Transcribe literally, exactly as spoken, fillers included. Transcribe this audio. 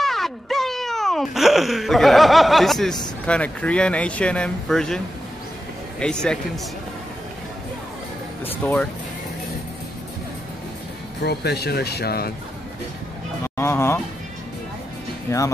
God damn! Look at that. This is kind of Korean H and M version. Eight seconds. The store. Professional Sean. Uh huh. Yeah, I'm